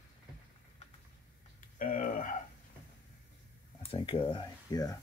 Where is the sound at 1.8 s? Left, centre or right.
Left.